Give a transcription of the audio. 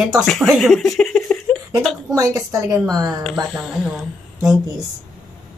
Ganito kasi kumain. Ganito kumain kasi talaga yung mga batang ano, 90s.